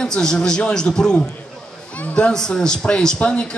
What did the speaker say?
Regiões do Peru, danças pré-hispânicas.